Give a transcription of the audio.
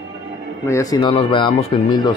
No, ya si no nos veamos con 1200.